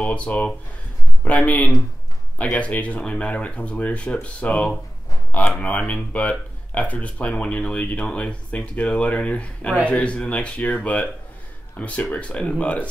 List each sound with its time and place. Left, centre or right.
0.0 s speech: centre